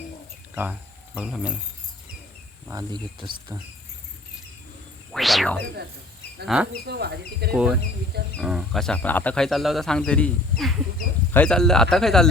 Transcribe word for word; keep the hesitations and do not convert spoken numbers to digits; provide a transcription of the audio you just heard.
काय बघलं मी आधी घेत असतं. चालला हा कोण? हं, कशा पण आता काय चालला होता सांग तरी. काय चाललं आता? काय चाललं?